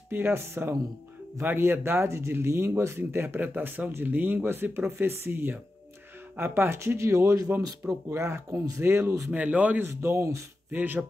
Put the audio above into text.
Inspiração, variedade de línguas, interpretação de línguas e profecia. A partir de hoje vamos procurar com zelo os melhores dons. Veja.